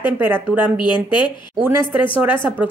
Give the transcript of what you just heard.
Temperatura ambiente unas 3 horas.